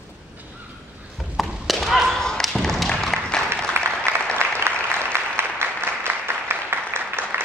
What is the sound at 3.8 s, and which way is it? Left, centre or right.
Applause, right.